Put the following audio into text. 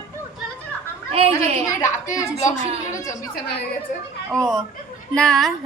এই যে। তুমি রাতে ব্লগ শুরু করেছো, বিছানা হয়ে গেছে। ও না।